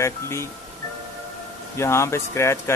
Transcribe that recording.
Directly यहाँ पे scratch कर।